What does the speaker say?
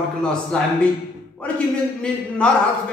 الله الصلاة على النبي. ولكن من النهار عرفت.